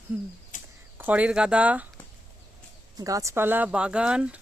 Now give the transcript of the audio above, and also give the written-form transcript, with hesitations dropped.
খড়ের গাদা, গাছপালা, বাগান।